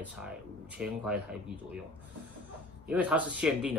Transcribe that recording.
才5000块台币左右，因为它是限定的。